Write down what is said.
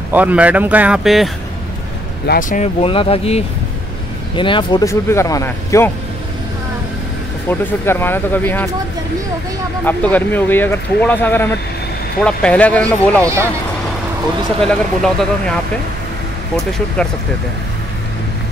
और मैडम का यहाँ पे लास्ट टाइम में बोलना था कि इन्हें यहाँ फ़ोटोशूट भी करवाना है, क्यों? तो फ़ोटोशूट करवाना है तो कभी यहाँ बहुत गर्मी हो गई अब तो गर्मी हो गई है, अगर थोड़ा सा अगर हमें थोड़ा पहले अगर उन्होंने बोला होता, होली से पहले अगर बोला होता तो हम यहाँ पे फ़ोटोशूट कर सकते थे।